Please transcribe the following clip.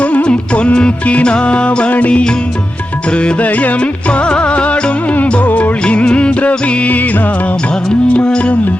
പൊൻകിനാവണിയിൽ ഹൃദയം പാടുമ്പോൾ ഇന്ദ്രവീണ മർമ്മരം.